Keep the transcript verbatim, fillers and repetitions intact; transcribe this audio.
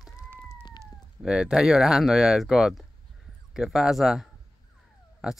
Eh, está llorando ya, Scott. ¿Qué pasa?